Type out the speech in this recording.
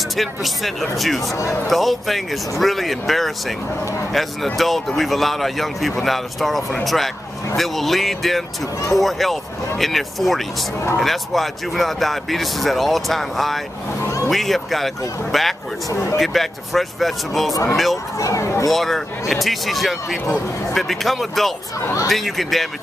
10% of juice. The whole thing is really embarrassing as an adult that we've allowed our young people now to start off on a track that will lead them to poor health in their 40s. And that's why juvenile diabetes is at all-time high. We have got to go backwards, get back to fresh vegetables, milk, water, and teach these young people that become adults, then you can damage.